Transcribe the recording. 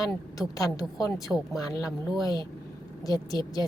ทุกท่านทุกคนโชคหมานร่ำรวย อย่าเจ็บอย่า